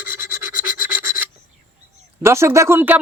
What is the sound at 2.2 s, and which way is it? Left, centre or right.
Speech, right.